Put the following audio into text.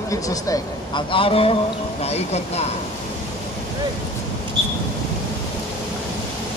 Susteng. Ang aro, naikot na.